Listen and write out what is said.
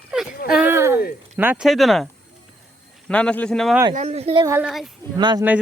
নাচছেই তো না, না নাচলে সিনেমা হয়? না নাচলে ভালো হয়। নাচ নাই।